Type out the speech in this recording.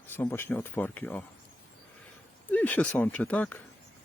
Są właśnie otworki, o. I się sączy, tak?